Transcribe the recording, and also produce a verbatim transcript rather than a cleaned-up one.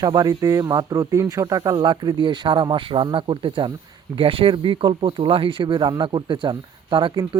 বাড়িতে মাত্র তিনশো টাকার লাকড়ি দিয়ে সারা মাস রান্না করতে চান, গ্যাসের বিকল্প চুলা হিসেবে রান্না করতে চান, তারা কিন্তু।